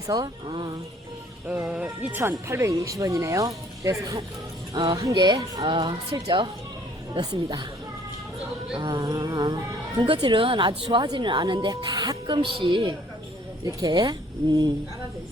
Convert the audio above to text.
그래서 2,860원이네요. 그래서 한 개 슬쩍 넣습니다. 등껍질은 아주 좋아하지는 않은데 가끔씩 이렇게.